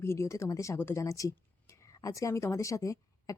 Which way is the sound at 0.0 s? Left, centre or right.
Left.